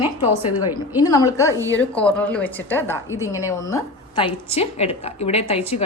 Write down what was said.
Close ചെയ്ത് കഴിഞ്ഞു. ഇനി നമ്മൾക്ക് ഈ ഒരു കോർണറിൽ വെച്ചിട്ട് ദാ ഇതിങ്ങനെ ഒന്ന് തയ്ച്ച് എടുക്കാം. ഇവിടെ തയ്ച്ച്.